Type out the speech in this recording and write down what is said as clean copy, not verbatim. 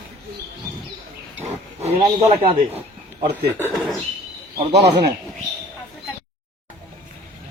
আমি দল কেনা দেই অর্থে আর দল আছে না।